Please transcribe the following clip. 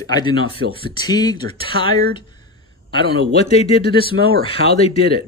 I did not feel fatigued or tired. I don't know what they did to this mower or how they did it,